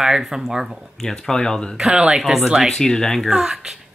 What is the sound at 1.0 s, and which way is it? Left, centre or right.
Speech, centre.